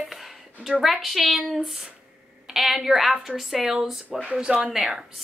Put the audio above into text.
Directions and your after sales, what goes on there.